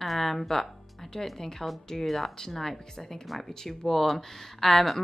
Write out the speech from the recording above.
But I don't think I'll do that tonight because I think it might be too warm.